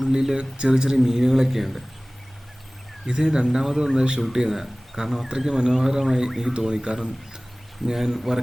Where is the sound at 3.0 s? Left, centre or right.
Centre.